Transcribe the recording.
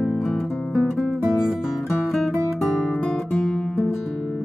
(no speech)